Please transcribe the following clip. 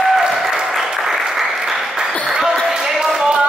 自己嗰個啊！